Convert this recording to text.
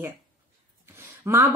है। माँ।